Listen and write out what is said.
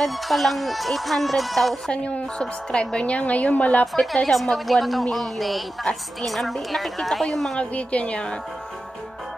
Pa lang 800,000 yung subscriber niya. Ngayon, malapit na siyang mag 1 million. As in, nakikita ko yung mga video niya.